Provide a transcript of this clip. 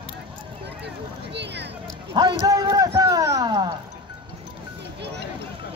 Haydayver aka.